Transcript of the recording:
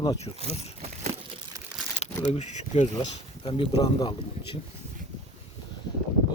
Açıyorsunuz. Burada bir küçük göz var. Ben bir branda aldım bunun için.